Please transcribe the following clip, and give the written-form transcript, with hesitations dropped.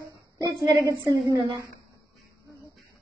La yettnarag ad tsened nana.